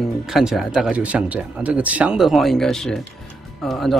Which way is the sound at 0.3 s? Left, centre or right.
Centre.